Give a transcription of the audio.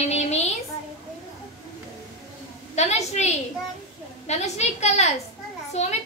Name is Dhanushree. Dhanushree Colors. Show me.